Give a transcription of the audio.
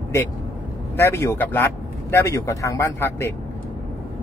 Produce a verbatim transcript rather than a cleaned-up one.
เด็ก ได้ไปอยู่กับรัฐได้ไปอยู่กับทางบ้านพักเด็ก